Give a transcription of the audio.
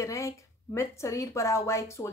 रहे हैं, एक मृत शरीर पड़ा हुआ है एक।